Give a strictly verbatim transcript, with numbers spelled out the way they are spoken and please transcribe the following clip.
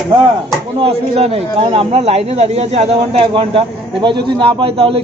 হ্যাঁ, কোনো অসুবিধা নেই, কারণ আমরা লাইনে দাঁড়িয়ে আছি আধা ঘন্টা এক ঘন্টা, এবার যদি না পাই তাহলে।